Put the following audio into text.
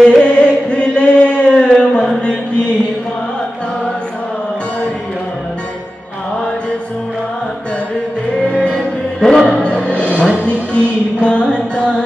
देख ले मन की बात सांवरिया ने आज सुना कर देख ले। मन की बात।